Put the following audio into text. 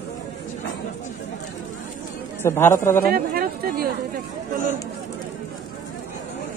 ସେ ଭାରତର ଧର। ଭାରତଟା ଦିଅ, ଏଟା କଲର।